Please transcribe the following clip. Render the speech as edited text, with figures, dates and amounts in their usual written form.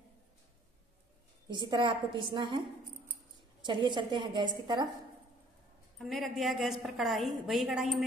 इसी तरह आपको पीसना है। चलिए चलते हैं गैस की तरफ। हमने रख दिया है गैस पर कढ़ाई। वही कढ़ाई हमने।